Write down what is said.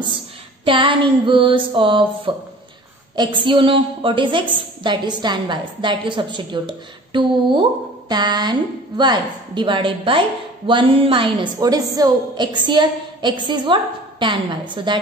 Tan inverse of x, you know what is x? That is tan y. That you substitute. 2 tan y divided by 1 minus, what is x here? X is what? Tan y. So that